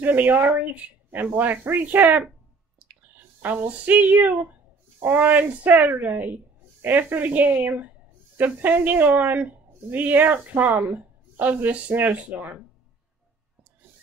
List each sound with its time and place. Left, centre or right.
0.0 s a woman's voice: right
3.4 s a woman's voice: right